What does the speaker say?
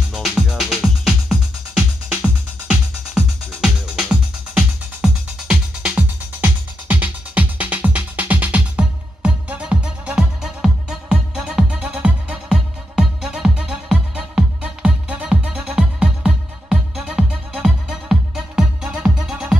Non-Javas. Bit real, man.